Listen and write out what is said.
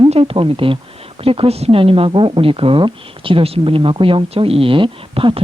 굉장히 도움이 돼요. 그래 그 수녀님하고 우리 그 지도 신부님하고 영적 이해 파트너.